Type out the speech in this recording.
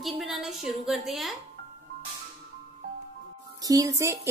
नमकीन बनाना शुरू करते हैं। खील से।